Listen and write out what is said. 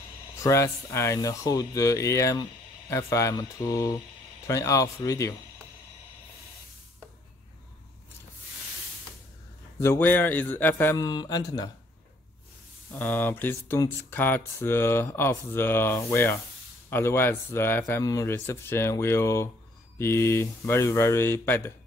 Press and hold the AM FM to turn off radio. The wire is FM antenna. Please don't cut off the wire, otherwise the FM reception will be very, very bad.